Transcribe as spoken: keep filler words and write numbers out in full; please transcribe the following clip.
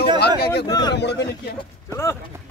भाग के आ गया, घूम मुड़ पे नहीं किया।